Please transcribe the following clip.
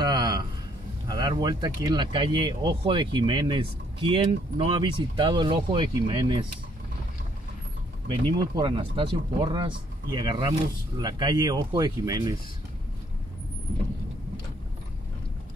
A dar vuelta aquí en la calle Ojo de Jiménez. ¿Quién no ha visitado el Ojo de Jiménez? Venimos por Anastasio Porras y agarramos la calle Ojo de Jiménez.